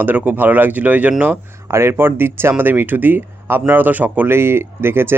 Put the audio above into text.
আমাদেরও খুব ভালো লাগছিলো ওই জন্য। আর এরপর দিচ্ছে আমাদের মিঠুদি, আপনারা তো সকলেই দেখেছেন।